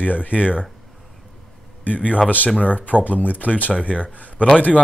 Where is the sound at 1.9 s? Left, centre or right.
Left.